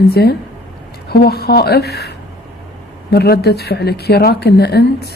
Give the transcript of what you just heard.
زين، هو خائف من ردة فعلك، يراك أن أنت.